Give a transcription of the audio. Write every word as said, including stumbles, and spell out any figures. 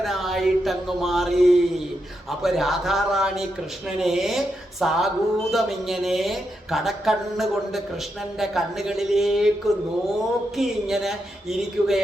ആയിട്ടങ്ങ് മാറി. അപ്പൊ രാധാറാണി കൃഷ്ണനെ സാഗൂതമിങ്ങനെ കടക്കണ്ണ് കൊണ്ട് കൃഷ്ണന്റെ കണ്ണുകളിലേക്ക് നോക്കി ഇങ്ങനെ ഇരിക്കുകയാണ്.